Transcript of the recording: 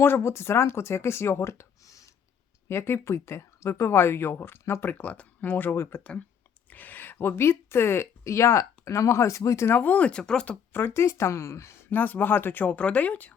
Може бути зранку це якийсь йогурт, який пити. Випиваю йогурт, наприклад, можу випити. В обід я намагаюсь вийти на вулицю, просто пройтись там, нас багато чого продають.